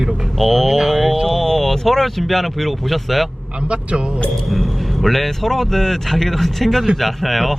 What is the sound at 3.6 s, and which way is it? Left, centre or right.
Speech, right.